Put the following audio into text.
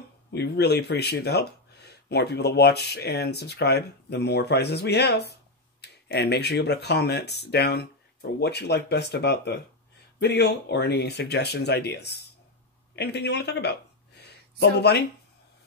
We really appreciate the help. More people to watch and subscribe, the more prizes we have. And make sure you put a comment down for what you like best about the video or any suggestions, ideas. Anything you want to talk about. Bubble Bunny?